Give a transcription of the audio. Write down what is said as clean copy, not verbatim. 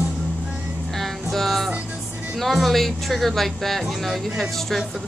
And normally triggered like that, you know, you head straight for the